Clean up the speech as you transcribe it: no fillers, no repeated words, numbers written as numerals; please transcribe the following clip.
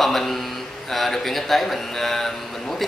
Mà mình điều kiện kinh tế mình muốn tiết.